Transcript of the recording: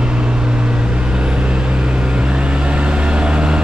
(no speech)